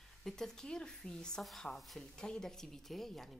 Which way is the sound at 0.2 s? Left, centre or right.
Centre.